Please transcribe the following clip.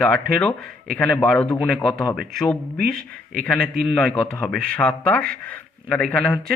18, এখানে 12 দুগুণে কত হবে 24, এখানে 3 9 কত হবে 27, আর এখানে হচ্ছে।